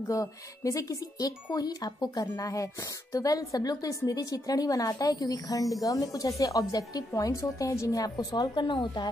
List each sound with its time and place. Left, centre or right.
0.1 s speech: left
8.5 s speech: left